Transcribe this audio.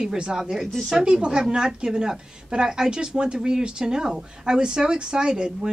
Be resolved there. Some people have not given up, but I just want the readers to know. I was so excited when.